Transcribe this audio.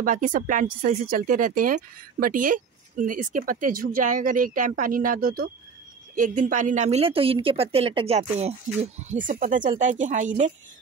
बाकी सब प्लांट सही से चलते रहते हैं, बट ये इसके पत्ते झुक जाएं अगर एक टाइम पानी ना दो तो, एक दिन पानी ना मिले तो इनके पत्ते लटक जाते हैं। ये इससे पता चलता है कि हाँ इन्हें।